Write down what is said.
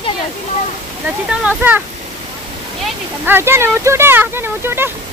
Là chỉ tao lo sao? Cho nên một chút đây à, cho nên một chút đây.